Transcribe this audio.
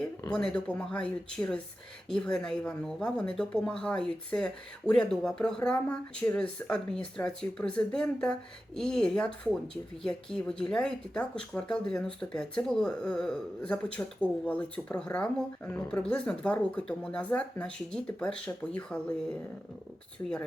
Вони допомагають через Євгена Іванова, вони допомагають, це урядова програма через адміністрацію президента і ряд фондів, які виділяють, і також квартал 95. Це було, започатковували цю програму, ну, приблизно 2 роки тому назад. Наші діти перше поїхали в цю Яремчу.